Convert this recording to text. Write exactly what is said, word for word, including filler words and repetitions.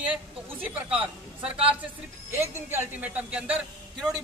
है। तो उसी प्रकार सरकार से सिर्फ एक दिन के अल्टीमेटम के अंदर किरोड़ी।